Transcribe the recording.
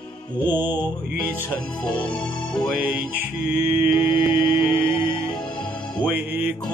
我欲乘风归去，唯恐。